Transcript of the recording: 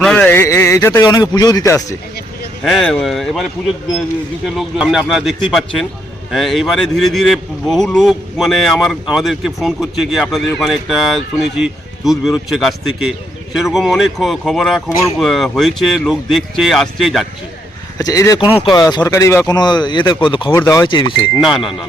আপনারা এটা থেকে অনেকে পুজোও দিতে আসছে। হ্যাঁ, এবারে পুজো দিতে লোক সামনে আপনারা দেখতেই পাচ্ছেন। হ্যাঁ, এইবারে ধীরে ধীরে বহু লোক মানে আমাদেরকে ফোন করছে কি আপনাদের ওখানে একটা শুনেছি দুধ বেরোচ্ছে গাছ থেকে, সেরকম অনেক খবরাখবর হয়েছে, লোক দেখছে, আসছে, যাচ্ছে। আচ্ছা, এদের কোনো সরকারি বা কোনো ইয়েতে খবর দেওয়া হয়েছে এই বিষয়ে? না না না।